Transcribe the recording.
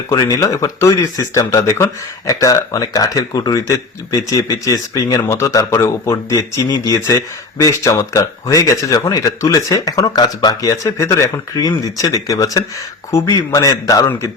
করে নিল। এরপর তৈরির সিস্টেমটা দেখুন, একটা মানে কাঠের কুটুরিতে পেঁচিয়ে পেঁচিয়ে স্প্রিং এর মতো, তারপরে উপর দিয়ে চিনি দিয়েছে, বেশ চমৎকার হয়ে গেছে। যখন এটা তুলেছে, এখনো কাজ বাকি আছে, ভেতরে এখন ক্রিম দিচ্ছে, দেখতে পাচ্ছেন খুবই মানে দারুণ কিন্তু।